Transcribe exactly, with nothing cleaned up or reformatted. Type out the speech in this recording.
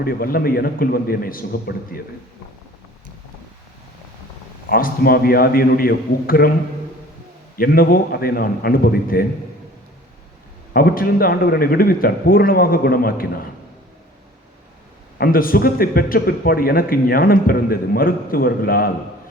வல்லமை எனக்குள் வந்து என்னை சுகப்படுத்தியது. ஆஸ்துமா வியாதியினுடைய உக்கிரம் என்னவோ அதை நான் அனுபவித்தேன். அவற்றிலிருந்து ஆண்டவர் என்னை விடுவித்தார், பூரணமாக குணமாக்கினார். அந்த சுகத்தை பெற்ற பிற்பாடு எனக்கு ஞானம் பிறந்தது. மருத்துவர்களால்.